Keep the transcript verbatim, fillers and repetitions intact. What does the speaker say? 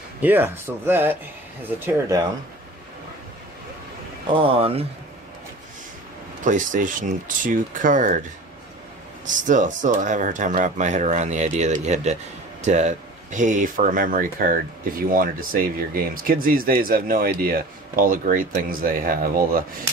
Yeah, so that is a teardown on PlayStation two card. Still, still, I have a hard time wrapping my head around the idea that you had to, to pay for a memory card if you wanted to save your games. Kids these days have no idea all the great things they have, all the